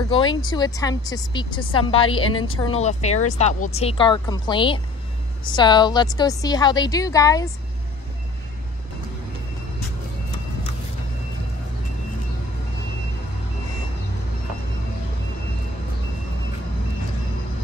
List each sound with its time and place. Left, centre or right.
0.1 s speech: centre